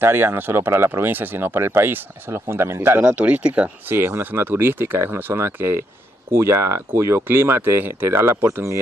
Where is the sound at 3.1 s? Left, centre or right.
Centre.